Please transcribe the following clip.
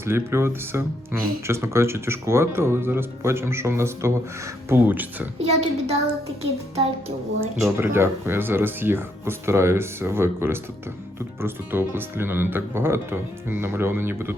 Зліплюватися. Ну, чесно кажучи, тяжкувато, але зараз побачимо, що в нас з того вийде. Я тобі дала такі детальки очі. Добре, дякую. Я зараз їх постараюся використати. Тут просто того пластиліну не так багато. Він намальований ніби тут.